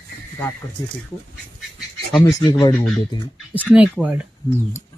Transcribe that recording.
दांत करती है इसको हम स्नेक वर्ड बोल देते हैं। Snake word.